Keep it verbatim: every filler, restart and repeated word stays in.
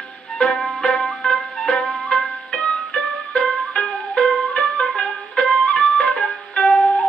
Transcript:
(no speech)